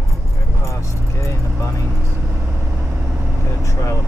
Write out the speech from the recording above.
Go past, get in the Bunnings, get a trailer.